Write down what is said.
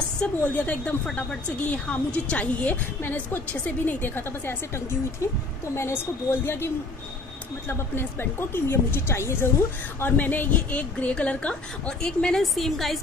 से बोल दिया था एकदम फटाफट से कि हाँ मुझे चाहिए। मैंने इसको अच्छे से भी नहीं देखा था, बस ऐसे टंगी हुई थी, तो मैंने इसको बोल दिया कि मतलब अपने हस्बैंड को कि ये मुझे चाहिए ज़रूर। और मैंने ये एक ग्रे कलर का और एक मैंने सेम गाइस।